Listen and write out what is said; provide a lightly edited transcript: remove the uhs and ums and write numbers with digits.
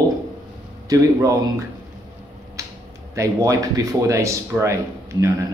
Do it wrong. They wipe before they spray. No, no, no.